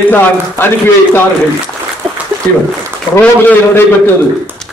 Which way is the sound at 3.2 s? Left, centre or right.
Left.